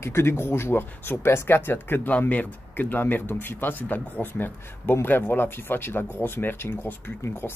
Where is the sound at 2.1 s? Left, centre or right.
Left.